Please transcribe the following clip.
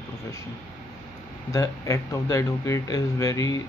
Profession. The act of the advocate is very